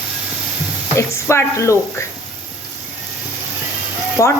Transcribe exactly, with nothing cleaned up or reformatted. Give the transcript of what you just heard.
Expert লোক। পট।